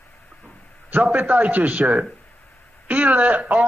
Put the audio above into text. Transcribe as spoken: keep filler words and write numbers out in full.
Zapytajcie się, ile on